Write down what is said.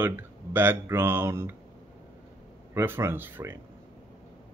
Background reference frame.